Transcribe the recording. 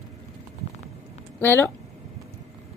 Hello.